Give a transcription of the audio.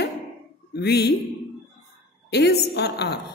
We, is और are.